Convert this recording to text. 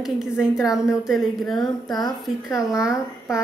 Quem quiser entrar no meu Telegram, tá? Fica lá.